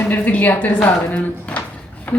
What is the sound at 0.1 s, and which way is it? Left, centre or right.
A woman's voice, left.